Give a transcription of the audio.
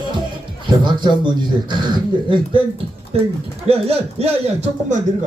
자, 박수 한번 주세요. 큰, 땡, 땡. 야, 야, 야, 야, 조금만 들어가.